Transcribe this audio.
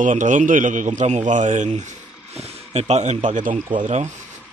Todo en redondo y lo que compramos va en paquetón cuadrado.